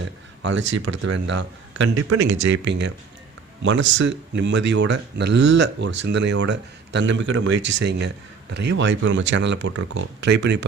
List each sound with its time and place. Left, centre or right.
0.0 s speech: right
1.8 s speech: right
2.4 s speech: right